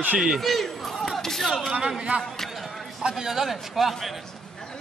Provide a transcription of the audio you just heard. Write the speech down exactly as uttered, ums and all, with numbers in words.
Sì. Qua.